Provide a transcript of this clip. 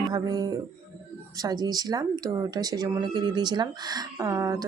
ভাবে সাজিয়েছিলাম, তো ওটা সেজমণিকে দিয়ে দিয়েছিলাম। তো।